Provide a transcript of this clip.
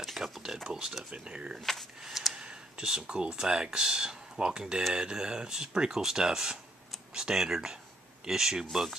A couple Deadpool stuff in here, and just some cool facts. Walking Dead, just pretty cool stuff. Standard issue book.